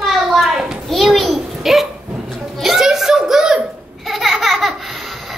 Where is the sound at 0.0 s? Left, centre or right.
Centre.